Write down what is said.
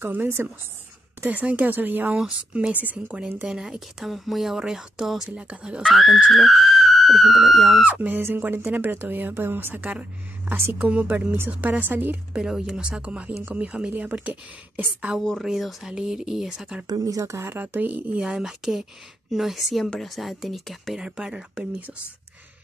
Comencemos. Ustedes saben que nosotros llevamos meses en cuarentena y que estamos muy aburridos todos en la casa. O sea, acá en Chile, por ejemplo, llevamos meses en cuarentena, pero todavía podemos sacar así como permisos para salir, pero yo no saco más bien con mi familia porque es aburrido salir y sacar permiso a cada rato y además que no es siempre, o sea, tenéis que esperar para los permisos.